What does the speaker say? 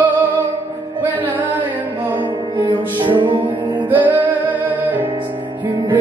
When I am on your shoulders, you.